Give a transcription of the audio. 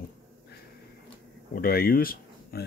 What do I use?